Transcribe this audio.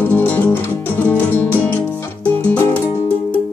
(no speech)